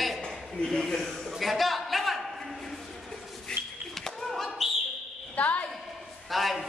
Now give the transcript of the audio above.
Okay, handa! Laban! Time! Time.